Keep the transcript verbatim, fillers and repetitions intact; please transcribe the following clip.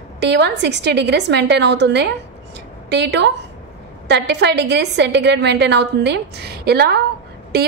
T one sixty degrees maintain అవుతుంది, T two thirty five degrees centigrade maintain అవుతుంది. ఇలా. Tea.